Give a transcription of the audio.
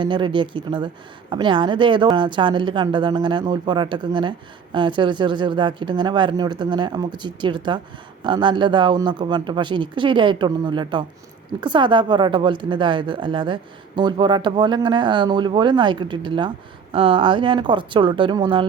തന്നെ റെഡിയാക്കിയിരിക്കണത്. അപ്പോൾ ഞാനിത് ഏതോ ചാനലിൽ കണ്ടതാണ്, ഇങ്ങനെ നൂൽ പൊറോട്ടയൊക്കെ ഇങ്ങനെ ചെറു ചെറു ചെറുതാക്കിയിട്ട് ഇങ്ങനെ വരഞ്ഞു കൊടുത്ത് ഇങ്ങനെ നമുക്ക് ചിറ്റിയെടുത്താൽ നല്ലതാവും എന്നൊക്കെ പറഞ്ഞിട്ട്. പക്ഷേ എനിക്ക് ശരിയായിട്ടൊന്നുമില്ല കേട്ടോ. എനിക്ക് സാധാ പൊറോട്ട പോലെ തന്നെ ഇതായത്, അല്ലാതെ നൂൽ പൊറോട്ട പോലെ ഇങ്ങനെ നൂല് പോലെ ഒന്നും ആയി കിട്ടിയിട്ടില്ല. അത് ഞാൻ കുറച്ചുള്ളൂ കേട്ടോ, ഒരു മൂന്നാല്.